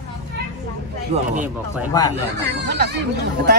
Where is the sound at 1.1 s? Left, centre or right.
Right.